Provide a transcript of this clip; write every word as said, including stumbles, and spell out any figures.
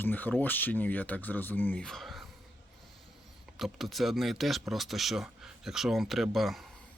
Розчинів, я так зрозумів. Тобто це одне і те ж, просто що якщо вам треба.